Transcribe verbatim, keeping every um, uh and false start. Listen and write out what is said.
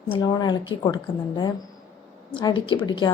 നല്ലോണം ഇളക്കി കൊടുക്കുന്നുണ്ട്. അടുക്കി പിടിക്കാതെ.